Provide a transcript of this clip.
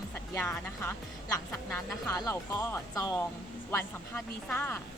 สัญญานะคะ หลังจากนั้นนะคะเราก็จองวันสัมภาษณ์วีซ่า